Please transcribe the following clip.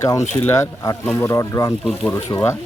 Councillor, ৮ নম্বর word, Rohanpur পৌরসভা।